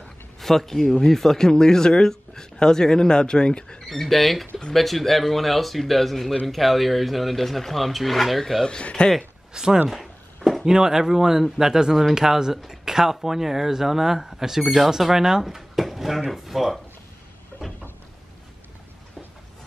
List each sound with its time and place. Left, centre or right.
0.4 s speech: centre; by 3.8 s left
3.9 s speech: centre
8.6 s speech: left
9.5 s speech: centre
9.8 s a sound: centre
10.6 s speech: centre
17.5 s a sound: left